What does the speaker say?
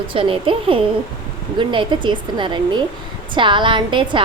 కూర్చొని అయితే గుండె అయితే చేస్తున్నారండి. చాలా అంటే చాలా.